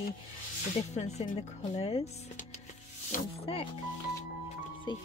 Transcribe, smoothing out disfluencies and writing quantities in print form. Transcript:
The difference in the colours. One sec. So you